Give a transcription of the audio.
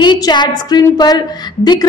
ही chat screen पर दिख।